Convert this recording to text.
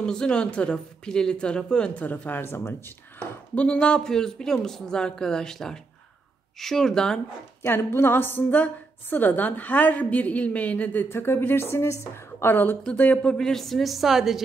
Ön tarafı, pileli tarafı ön tarafı her zaman için. Bunu ne yapıyoruz biliyor musunuz arkadaşlar? Şuradan, yani bunu aslında sıradan her bir ilmeğine de takabilirsiniz. Aralıklı da yapabilirsiniz. Sadece